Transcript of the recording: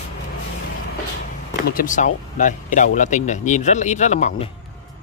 1.6. Đây, cái đầu Latin này, nhìn rất là ít, rất là mỏng này.